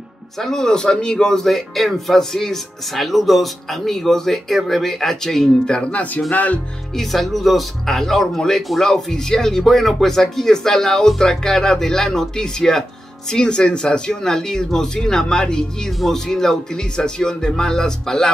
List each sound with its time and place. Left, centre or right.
0.4 s speech: centre
6.3 s speech: left
7.0 s speech: centre